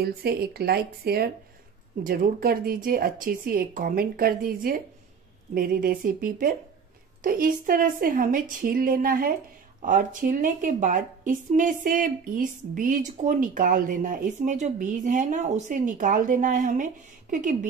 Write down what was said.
दिल से एक लाइक शेयर ज़रूर कर दीजिए, अच्छी सी एक कमेंट कर दीजिए मेरी रेसिपी पे। तो इस तरह से हमें छील लेना है और छीलने के बाद इसमें से इस बीज को निकाल देना है। इसमें जो बीज है ना उसे निकाल देना है हमें, क्योंकि।